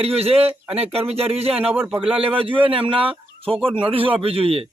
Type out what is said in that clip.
છે અને કર્મચારીઓ છે એના પર પગલાં લેવા જોઈએ અને એમના શોકોઝ નોટિસો આપવી જોઈએ.